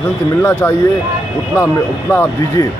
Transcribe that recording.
से मिलना चाहिए उतना आप दीजिए।